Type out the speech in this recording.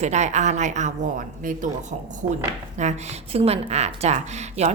สียดายอาลัยอาวรณ์ในตัวของคุณนะซึ่งมันอาจจะย้อน